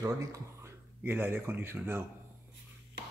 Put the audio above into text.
Electrónico y el aire acondicionado.